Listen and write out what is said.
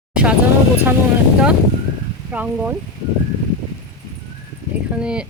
সাজানো গোছানো একটা প্রাঙ্গণ। এখানে।